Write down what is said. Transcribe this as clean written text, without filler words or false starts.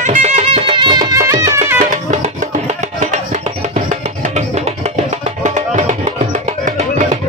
(no speech)